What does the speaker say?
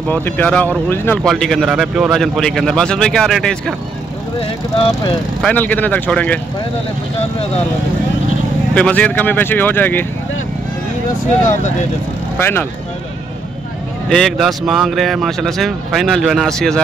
बहुत ही प्यारा और ओरिजिनल क्वालिटी के अंदर आ रहा है, प्योर राजनपुरी के अंदर। बासित भाई क्या रेट है इसका? फाइनल कितने तक छोड़ेंगे? फाइनल है 95,000। कोई मज़ीद कमी पेशी हो जाएगी? 80,000 तक। फाइनल 1.10 मांग रहे हैं माशाल्लाह से, फाइनल जो है ना 80,000।